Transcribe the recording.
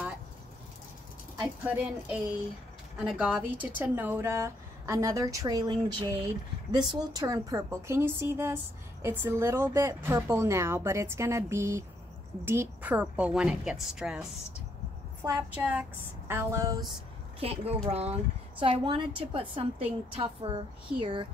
I put in an agave titanota, another trailing jade. This will turn purple. Can you see this? It's a little bit purple now, but it's gonna be deep purple when it gets stressed. Flapjacks, aloes, can't go wrong. So I wanted to put something tougher here.